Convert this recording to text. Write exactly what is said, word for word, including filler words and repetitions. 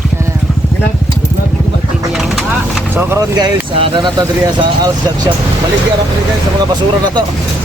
Ano? Botilya. So karon guys, uh, nanata diri sa Al's Junk Shop. Baligya na diri guys sa mga basura na to.